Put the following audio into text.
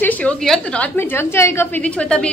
सो गया तो रात में जग जाएगा फिर छोटा।